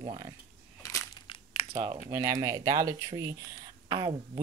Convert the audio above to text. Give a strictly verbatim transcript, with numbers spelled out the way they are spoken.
One. So when I'm at Dollar Tree, I